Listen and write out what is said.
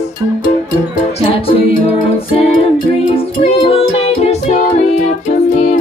Tattoo your own set of dreams. We will make your story up from here.